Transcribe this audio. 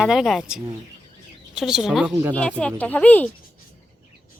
গাঁদার গাছ। ছোট ছোট না? রকম গাঁদা আছে। একটা খাবি?